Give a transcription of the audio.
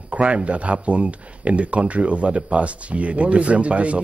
Crime that happened in the country over the past year, the different parts of.